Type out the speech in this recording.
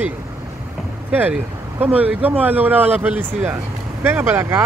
¿Serio? ¿Cómo ha logrado la felicidad? Venga para acá.